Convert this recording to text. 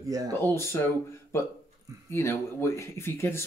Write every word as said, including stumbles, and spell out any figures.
Yeah. But also, but you know, if you get a